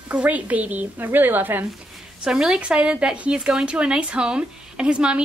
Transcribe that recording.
Great baby. I really love him. So I'm really excited that he is going to a nice home, and his mommy